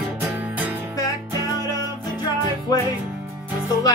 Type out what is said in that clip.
He backed out of the driveway. Was the